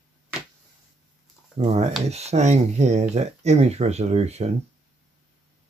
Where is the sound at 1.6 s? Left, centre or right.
Right.